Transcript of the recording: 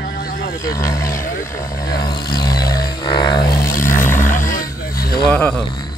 It's not a big one. Whoa.